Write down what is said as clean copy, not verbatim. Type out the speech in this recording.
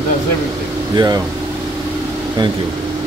Does everything. Yeah. Thank you.